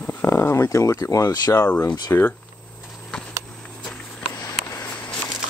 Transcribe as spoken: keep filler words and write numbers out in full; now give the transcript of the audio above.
Uh, we can look at one of the shower rooms here.